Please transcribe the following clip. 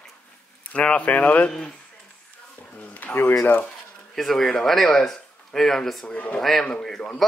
You're not a fan of it? You weirdo. He's a weirdo. Anyways, maybe I'm just a weird one. I am the weird one.